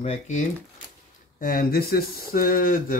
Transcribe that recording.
McCain, and this is the